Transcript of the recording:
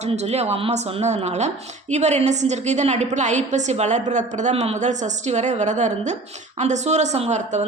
சொல்லி அவங்க அம்மா சொன்னதுனால இவர் என்ன செஞ்சிருக்கு, இதன் அடிப்படையில் ஐப்பசி வளர்பிற பிரதம முதல் சஷ்டி வரை விரதம் இருந்து அந்த சூரசம்ஹாரத்தை.